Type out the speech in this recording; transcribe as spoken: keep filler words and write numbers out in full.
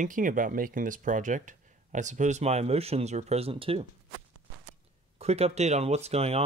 Thinking about making this project, I suppose my emotions were present too. Quick update on what's going on.